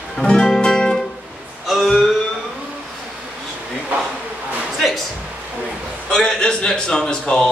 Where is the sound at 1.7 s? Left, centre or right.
Centre.